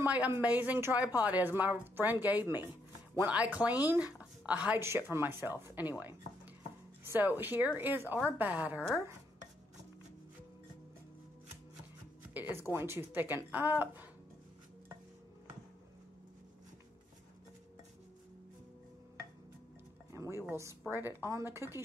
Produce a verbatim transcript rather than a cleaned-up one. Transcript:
My amazing tripod is my friend gave me. When I clean, I hide shit from myself. Anyway, so here is our batter. It is going to thicken up. And we will spread it on the cookie